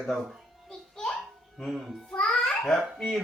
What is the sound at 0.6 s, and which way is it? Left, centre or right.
Music, centre.